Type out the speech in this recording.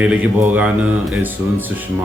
ലേക്ക് പോകാൻ യേശുവും.